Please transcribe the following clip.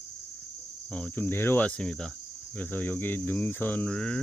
좀 내려왔습니다. 그래서 여기 능선을